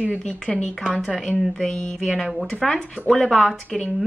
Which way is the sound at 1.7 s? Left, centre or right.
Left.